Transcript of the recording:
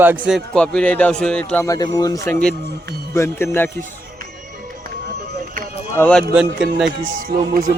વાગશે, copyright આવશે, એટલા માટે હું સંગીત બંધ કરી નાખીશ, અવાજ બંધ કરી નાખીશ, સ્લો મોશન.